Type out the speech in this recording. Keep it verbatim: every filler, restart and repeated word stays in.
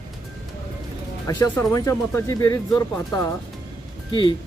अशा सर्वांच्या मताची बेरीज जर पाहता की.